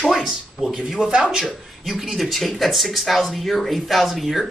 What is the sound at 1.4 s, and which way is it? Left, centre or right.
Speech, centre.